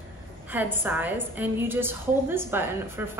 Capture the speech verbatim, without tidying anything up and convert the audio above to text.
Head size, and you just hold this button for